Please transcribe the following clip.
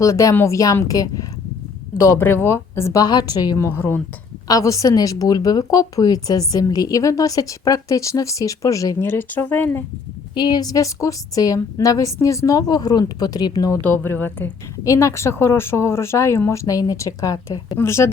Кладемо в ямки добриво, збагачуємо ґрунт. А восени ж бульби викопуються з землі і виносять практично всі ж поживні речовини. І в зв'язку з цим навесні знову ґрунт потрібно удобрювати. Інакше хорошого врожаю можна і не чекати. Вже